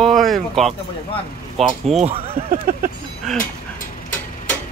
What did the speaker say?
ย มันกรอก จะบ่อยากนอน กรอกหู